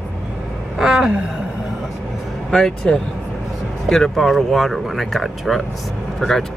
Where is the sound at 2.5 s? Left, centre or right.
Centre.